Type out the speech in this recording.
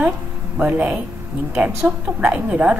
Bởi lẽ những cảm xúc thúc đẩy người đó.